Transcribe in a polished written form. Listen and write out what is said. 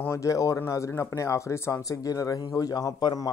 पहुंच जाए और नाज़रीन अपने आखिरी सांसें गिन रही हो। यहाँ पर।